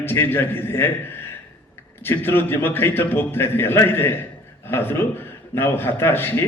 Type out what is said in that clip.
Change ಆಗಿದೆ, ಚಿತ್ರೋದ್ಯಮ ಕೈ ತಪ್ಪು ಹೋಗ್ತಾ ಇದೆ, ಎಲ್ಲ ಇದೆ. ಆದರೂ ನಾವು ಹತಾಶಿ.